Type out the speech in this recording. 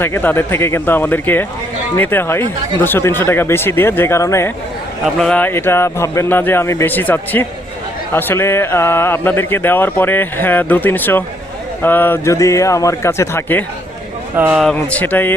থাকে তাদের থেকে কিন্তু আমাদেরকে নিতে হয় 200-300 টাকা বেশি দিয়ে, যে কারণে আপনারা এটা ভাববেন না যে আমি বেশি চাচ্ছি। আসলে আপনাদেরকে দেওয়ার পরে 200-300 যদি আমার কাছে থাকে সেটাই।